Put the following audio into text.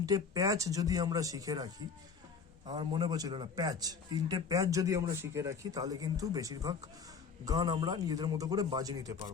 তিনটে প্যাচ যদি আমরা শিখে রাখি, আমার মনে পড়ছিল না প্যাচ, তিনটে প্যাচ যদি আমরা শিখে রাখি তাহলে কিন্তু বেশিরভাগ গান আমরা নিজেদের মতো করে বাজিয়ে নিতে পারবো।